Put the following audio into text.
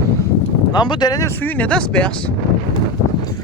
Lan bu derenin suyu neden beyaz?